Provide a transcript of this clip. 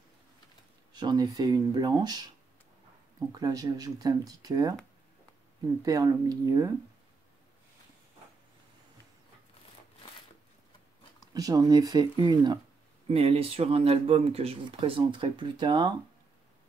J'en ai fait une blanche. Donc là, j'ai ajouté un petit cœur, une perle au milieu. J'en ai fait une, mais elle est sur un album que je vous présenterai plus tard.